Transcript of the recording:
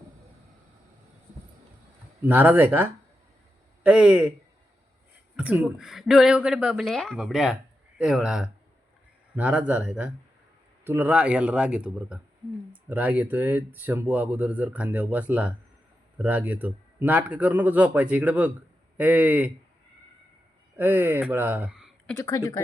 नाराज आहे का? ए. डोळे वगैरे बबले. बाबड्या, ए बाळा, नाराज झालाय का? तुला याला राग येतो बरं का. राग येतोय. शंभू अगोदर जर खांद्यावर बसला तर राग येतो. नाटकं करू नको झोपायचे. इकडे बघ. ए ए बाळा. खजू.